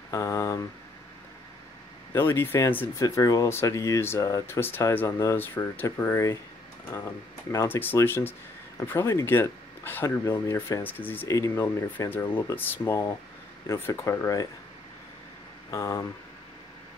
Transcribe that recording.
The LED fans didn't fit very well, so I had to use twist ties on those for temporary mounting solutions. I'm probably going to get 100mm fans because these 80mm fans are a little bit small. They don't fit quite right.